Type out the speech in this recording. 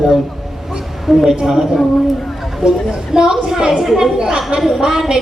ทำไมช้าจัง น้องชายฉันน่ะเพิ่งกลับมาถึงบ้านให